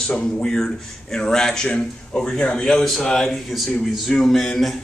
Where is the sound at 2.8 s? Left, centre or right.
Centre.